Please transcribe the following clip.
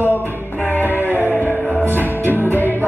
Mask? Do they